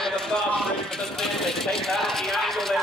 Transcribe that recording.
The fast route for the fifth. They take that at the angle.